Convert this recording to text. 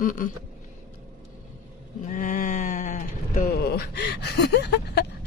Nah, tuh.